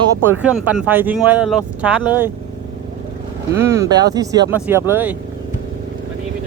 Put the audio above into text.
เราก็เปิดเครื่องปั่นไฟทิ้งไว้แล้วเราชาร์จเลย ไปเอาที่เสียบมาเสียบเลย วันนี้มี